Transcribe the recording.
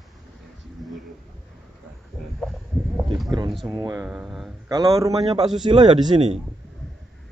Di ground semua. Kalau rumahnya Pak Susilo ya di sini.